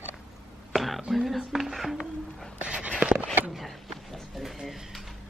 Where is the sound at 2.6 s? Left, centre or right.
Right.